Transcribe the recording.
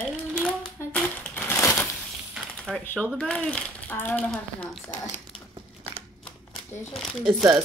I think. All right, show the bag. I don't know how to pronounce that. It says